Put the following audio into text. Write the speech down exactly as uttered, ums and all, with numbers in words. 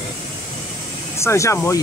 上下模。